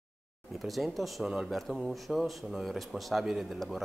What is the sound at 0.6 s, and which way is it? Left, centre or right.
Speech, centre.